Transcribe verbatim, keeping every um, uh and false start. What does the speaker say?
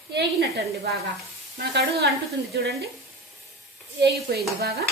ఏగినట్టండి బాగా, మనకు అడుగు అంటుతుంది చూడండి, ఏగిపోయింది బాగా.